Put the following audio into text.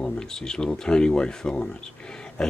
Filaments, these little tiny white filaments.